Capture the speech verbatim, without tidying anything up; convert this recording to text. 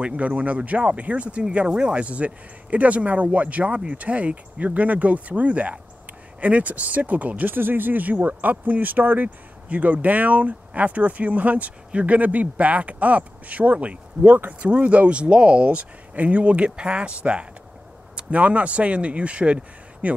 And go to another job. But here's the thing you gotta realize is that it doesn't matter what job you take, you're gonna go through that. And it's cyclical. Just as easy as you were up when you started, you go down after a few months, you're gonna be back up shortly. Work through those lulls and you will get past that. Now, I'm not saying that you should, you know,